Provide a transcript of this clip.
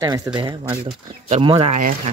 Time यस्तो देखेँ मैले त, तर मजा आयो।